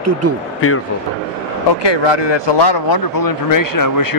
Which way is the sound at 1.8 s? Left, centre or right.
Left.